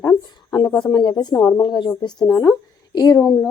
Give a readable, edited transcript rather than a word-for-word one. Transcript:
అందుకోసం అని చెప్పేసి నార్మల్గా చూపిస్తున్నాను. ఈ రూమ్లో.